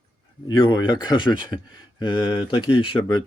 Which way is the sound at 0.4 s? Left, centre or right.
Centre.